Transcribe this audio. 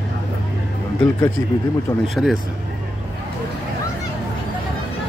دل ڪچي پئي ٿئي، مون چيو ڇڏيس.